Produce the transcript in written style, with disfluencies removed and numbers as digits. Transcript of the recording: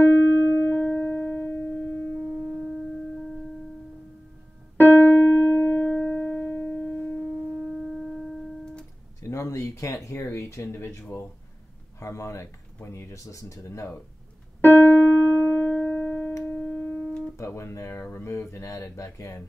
So normally you can't hear each individual harmonic when you just listen to the note. But when they're removed and added back in.